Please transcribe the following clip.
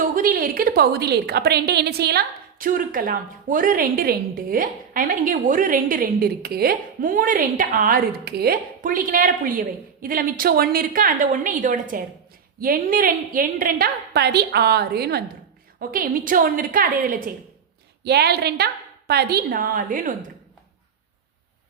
தொகுதியில் இருக்குது, இது பகுதியில் இருக்குது. அப்புறம் ரெண்டு என்ன செய்யலாம்? சுருக்கலாம். 1 2 2. அதே மாதிரி இங்கே 1 2 2 இருக்குது, 3 2 6 இருக்குது. புள்ளிக்கு நேர புள்ளியவை. இதில் மிச்சம் 1 இருக்குது, அந்த 1 இதோட சேரும். எண்ணு ரெண்டு எண் ரெண்டா 16ன்னு வந்துடும். ஓகே, மிச்சம் 1 இருக்குது, அதே இதில் சேரும். 7 ரெண்டா 14ன்னு வந்துடும்.